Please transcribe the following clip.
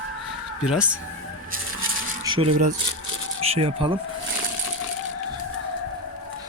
Biraz. Şöyle biraz şey yapalım.